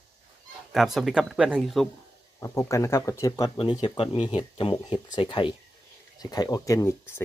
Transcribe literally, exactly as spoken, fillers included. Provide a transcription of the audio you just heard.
กราบสวัสดีครับเพื่อนๆทาง YouTube มาพบกันนะครับกับเชฟก๊อตวันนี้เชฟก๊อตมีเห็ดจมูกเห็ดใส่ไข่ ใส่ไข่ออร์แกนิกใส่